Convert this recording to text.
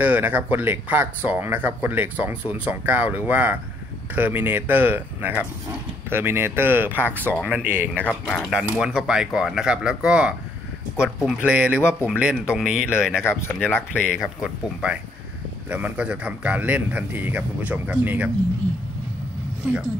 นะครับ คนเหล็กภาค 2 นะครับ คนเหล็ก 2029 หรือว่า Terminator นะครับ Terminator ภาค 2 นั่นเองนะครับดันม้วนเข้าไปก่อนนะครับ แล้วก็ กดปุ่ม play หรือว่าปุ่มเล่นตรงนี้เลยนะครับ สัญลักษณ์ play ครับ กดปุ่มไป แล้วมันก็จะทำการเล่นทันทีครับคุณผู้ชมครับนี่ครับ นี่ครับ